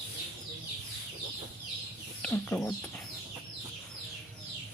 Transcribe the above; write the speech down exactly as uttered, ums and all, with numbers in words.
টাকা।